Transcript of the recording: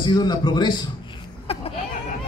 Nacido en la Progreso.